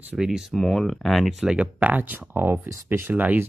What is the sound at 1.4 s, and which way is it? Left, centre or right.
Speech, centre.